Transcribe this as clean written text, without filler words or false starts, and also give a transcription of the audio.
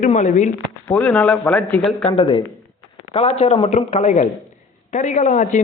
பெருமளவில் பொதுநல வளர்ச்சிகள் கண்டது. கலாச்சாரம் மற்றும் கலைகள். கரிகாலன் ஆட்சியின்.